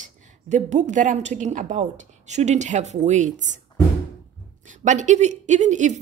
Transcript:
The book that I'm talking about shouldn't have words. But even if